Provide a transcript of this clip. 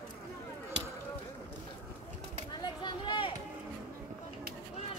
Αλεξανδρέ!